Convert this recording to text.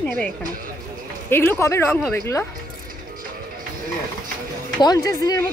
নেবে এখানে। এগুলো কবে রং হবে? এগুলো 50 দিনের মধ্যে।